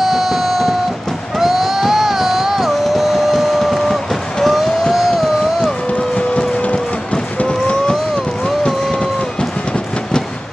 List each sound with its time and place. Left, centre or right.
0.0 s a sound: centre
1.4 s music: centre
2.8 s vehicle: centre
5.9 s run: left